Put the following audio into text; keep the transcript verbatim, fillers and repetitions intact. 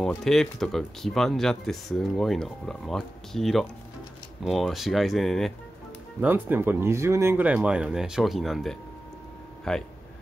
うテープとか黄ばんじゃってすごいの。ほら、真っ黄色。もう紫外線でね。なんつってもこれにじゅうねんぐらい前のね、商品なんで。はい。